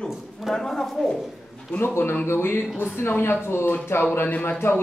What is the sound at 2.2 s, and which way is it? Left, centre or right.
Speech, left.